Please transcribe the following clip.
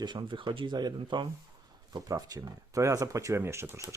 Wychodzi za jeden tom? Poprawcie mnie. To ja zapłaciłem jeszcze troszeczkę.